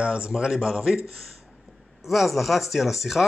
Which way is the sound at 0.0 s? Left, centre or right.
Centre.